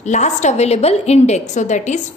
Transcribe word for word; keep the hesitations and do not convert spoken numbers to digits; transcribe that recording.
last available index. So that is